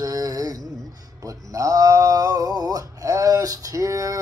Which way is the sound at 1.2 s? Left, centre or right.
Right.